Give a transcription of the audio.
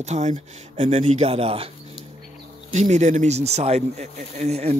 Time, and then he made enemies inside, and